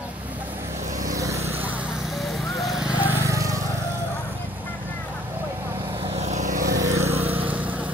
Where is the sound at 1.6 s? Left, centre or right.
Right.